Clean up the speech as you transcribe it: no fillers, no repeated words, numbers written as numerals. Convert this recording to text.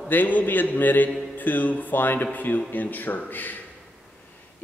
They will be admitted to find a pew in church.